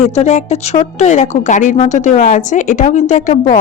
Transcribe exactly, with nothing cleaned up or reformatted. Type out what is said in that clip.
ভেতরে একটা ছোট্ট এরকম গাড়ির মতো দেওয়া আছে, এটাও কিন্তু একটা।